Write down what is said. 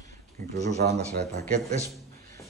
Inclús usaven de saleta. Aquest és